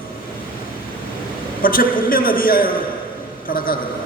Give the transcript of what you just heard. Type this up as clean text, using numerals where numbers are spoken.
പക്ഷെ പുണ്യനദിയായാണ് കണക്കാക്കുന്നത്.